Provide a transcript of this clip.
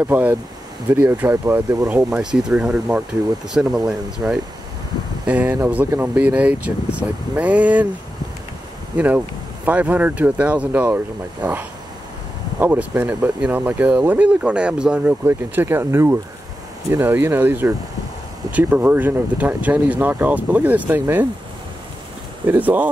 Tripod, video tripod that would hold my C300 Mark II with the cinema lens, right? And I was looking on B&H, and it's like, man, you know, $500 to $1,000. I'm like, oh, I would have spent it, but you know, I'm like, let me look on Amazon real quick and check out Neewer. You know, these are the cheaper version of the Chinese knockoffs, but look at this thing, man. It is awesome.